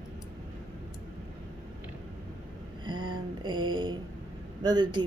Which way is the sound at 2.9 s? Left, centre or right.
Centre.